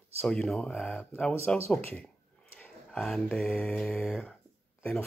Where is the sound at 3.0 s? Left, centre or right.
Centre.